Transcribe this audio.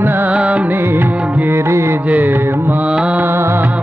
नाम्नि गिरिजे मा।